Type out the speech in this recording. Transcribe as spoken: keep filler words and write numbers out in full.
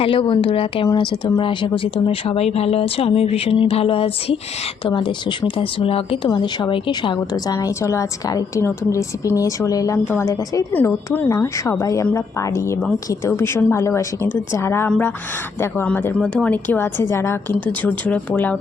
Hello বন্ধুরা, কেমন আছো তোমরা? আশা করছি তোমরা সবাই ভালো আছো। আমি ভীষণ ভালো আছি। তোমাদের সুস্মিতাস ব্লগে তোমাদের সবাইকে স্বাগত জানাই। চলো আজকে আরেকটি নতুন রেসিপি নিয়ে চলে এলাম তোমাদের কাছে। এটা নতুন না, সবাই আমরা পারি এবং খেতেও ভীষণ ভালোবাসি। কিন্তু যারা আমরা দেখো আমাদের মধ্যে অনেকেও আছে যারা কিন্তু ঝুরঝুরে পোলাও।